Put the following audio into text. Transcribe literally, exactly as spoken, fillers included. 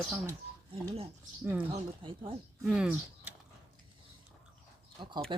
ทั้งนั้น ไอ้มื้อแรก อืม เอารถไถถอย อืม เอาเขาไป